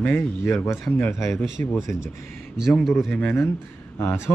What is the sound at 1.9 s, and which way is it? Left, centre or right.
Speech, left.